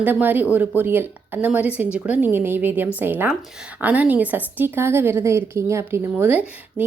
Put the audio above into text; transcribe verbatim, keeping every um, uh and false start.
அந்த மாதிரி ஒரு பொரியல் அந்த மாதிரி செஞ்சு கூட நீங்கள் நெய்வேத்தியம் செய்யலாம். ஆனால் நீங்கள் சஷ்டிக்காக விரதம் இருக்கீங்க அப்படின்னும் போது.